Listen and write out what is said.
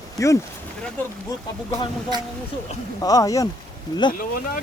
Yun. Tirador, pabugahan mo sa nguso. Ah, yan. La. Dalawa na.